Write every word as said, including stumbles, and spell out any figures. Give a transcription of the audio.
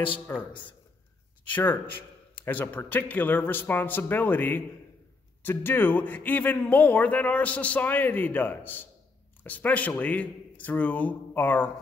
This earth. The church has a particular responsibility to do even more than our society does, especially through our